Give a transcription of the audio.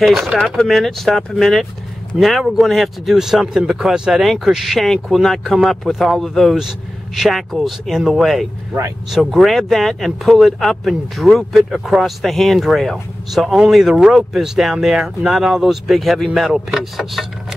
Okay, stop a minute, stop a minute. Now we're going to have to do something because that anchor shank will not come up with all of those shackles in the way. Right. So grab that and pull it up and droop it across the handrail. So only the rope is down there, not all those big heavy metal pieces.